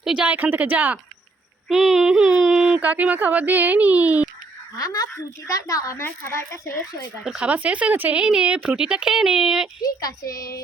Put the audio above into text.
তুই যা এখান থেকে যা। হুম হুম কাকিমা খাবার দিয়েনি। আমার ফ্রুটিটা দাও, আমার খাবারটা শেষ হয়ে গেছে। তোর খাবার শেষ হয়ে গেছে, এই নে ফ্রুটিটা খেয়ে নে। ঠিক আছে।